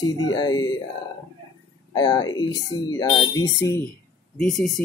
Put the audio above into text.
CDI, AC, DC, DCC.